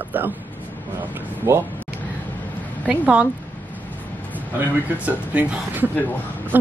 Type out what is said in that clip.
Though. Well, ping pong. I mean, we could set the ping pong table.